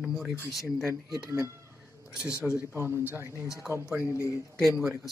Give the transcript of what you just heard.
More efficient than 8 nm processor हजुरले पाउनुहुन्छ, होइन। यो चाहिँ कम्पनीले क्लेम गरेको।